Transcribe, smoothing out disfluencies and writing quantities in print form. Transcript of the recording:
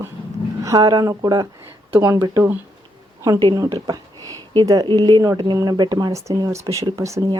ಹಾರನೂ ಕೂಡ ತೊಗೊಂಡ್ಬಿಟ್ಟು ಹೊಂಟೀನಿ ನೋಡ್ರಿಪ್ಪ. ಇದು ಇಲ್ಲಿ ನೋಡ್ರಿ, ನಿಮ್ಮನ್ನ ಭೇಟಿ ಮಾಡಿಸ್ತೀನಿ ಅವ್ರ ಸ್ಪೆಷಲ್ ಪರ್ಸನ್.